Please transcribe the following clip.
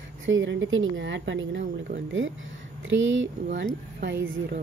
So இது ரெண்டுத்தையும் நீங்கள் ஆட் பண்ணிங்கன்னா உங்களுக்கு வந்து 3150.